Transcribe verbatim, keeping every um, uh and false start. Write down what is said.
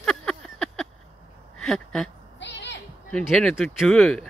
Thế này tôi chứ.